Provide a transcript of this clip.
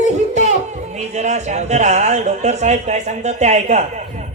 हितो. तुम्ही जरा शांत राहा, डॉक्टर साहेब काय सांगतात ते ऐका.